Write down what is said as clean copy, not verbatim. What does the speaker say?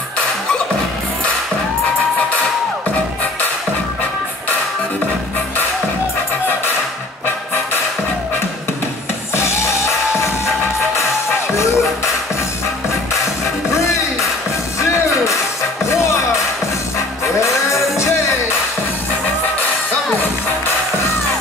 3, 2, 1, and change. Cambio.